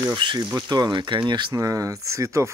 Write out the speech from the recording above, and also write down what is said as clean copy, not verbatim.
Бутоны, конечно, цветов.